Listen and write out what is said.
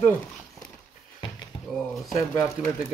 Oh, sempre Ultimate.